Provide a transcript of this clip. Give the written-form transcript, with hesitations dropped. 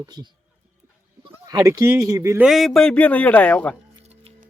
हाडकी ही बी लय बाई बेन येडा आहे हो का.